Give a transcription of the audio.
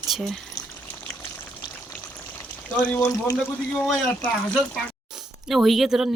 তো রিমন ফোন দেখো কি মামা একটা হাঁসের হয়ে গিয়ে তোরা।